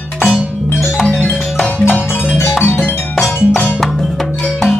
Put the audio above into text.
(no speech)